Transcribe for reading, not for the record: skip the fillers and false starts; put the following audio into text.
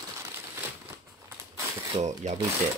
ちょっと破いて。